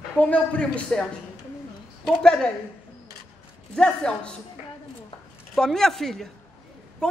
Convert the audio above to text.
Com meu primo Sérgio, com o Pereira, Zé Celso, com a minha filha, com